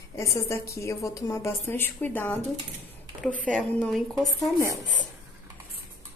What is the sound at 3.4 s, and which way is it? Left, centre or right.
A woman's voice, centre.